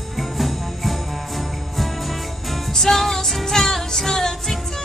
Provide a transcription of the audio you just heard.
Zoals het thuis gaat.